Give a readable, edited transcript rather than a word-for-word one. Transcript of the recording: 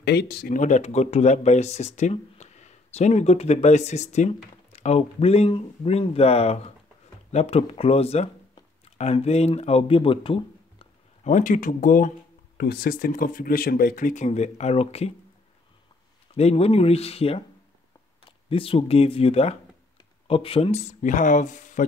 F8 in order to go to the BIOS system. So when we go to the BIOS system, I'll bring the laptop closer, and then I'll be able to, I want you to go to system configuration by clicking the arrow key. Then when you reach here, this will give you the options. We have